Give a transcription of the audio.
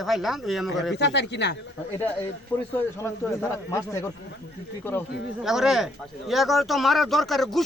পাইলাম এই আমার। বিচার কিনা। এটা এই পরিচয় শনাক্ত তারা মারছে, এখন কি করা উচিত? এবারে তো মারার দরকার।